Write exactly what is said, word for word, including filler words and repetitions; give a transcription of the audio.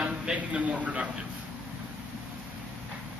Making them more productive.